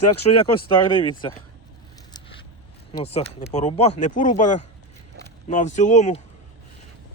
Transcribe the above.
Так що якось так, дивіться. Ну, це не порубана. Ну а в цілому.